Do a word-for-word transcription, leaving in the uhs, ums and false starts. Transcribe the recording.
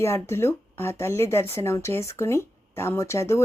విద్యార్థులు ఆ తల్లి దర్శనం చేసుకుని తాము చదువు.